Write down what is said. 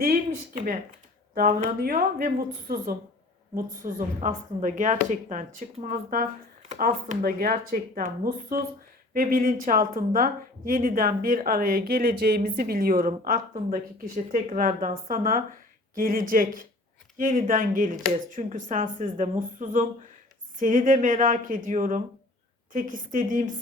Değilmiş gibi davranıyor ve mutsuzum. Mutsuzum aslında gerçekten çıkmazda, aslında gerçekten mutsuz ve bilinçaltında yeniden bir araya geleceğimizi biliyorum. Aklındaki kişi tekrardan sana gelecek. Yeniden geleceğiz. Çünkü sensiz de mutsuzum. Seni de merak ediyorum. Tek istediğim